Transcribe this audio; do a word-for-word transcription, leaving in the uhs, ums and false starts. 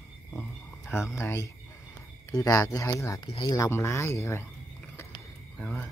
Hôm nay cứ ra cứ thấy là cứ thấy lông lá vậy các bạn. Đó.